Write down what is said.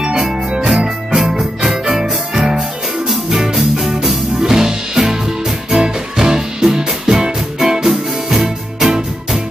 (no speech)